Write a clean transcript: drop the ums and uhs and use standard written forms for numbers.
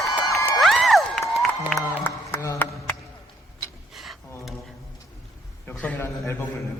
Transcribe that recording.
제가 역성이라는 앨범을 내고.